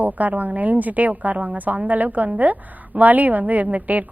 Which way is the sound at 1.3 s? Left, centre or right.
Right.